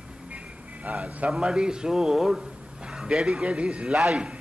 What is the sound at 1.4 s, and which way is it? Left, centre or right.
A man's voice, centre.